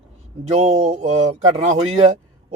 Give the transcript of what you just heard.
جو گھٹنا ہوئی ہے۔